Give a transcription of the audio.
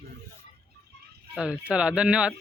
चालेल, चला, धन्यवाद.